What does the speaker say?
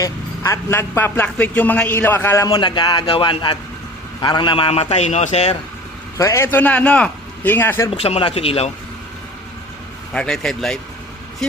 At nagpa-fluctuate yung mga ilaw, akala mo nag-aagawan at parang namamatay, no, sir? So, eto na, no? Sige nga, sir, buksan mo lahat yung ilaw. Park light, headlight. Si